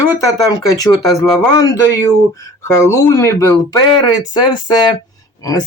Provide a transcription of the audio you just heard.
Качота там, качота з лавандою, халумі, белпери, це все.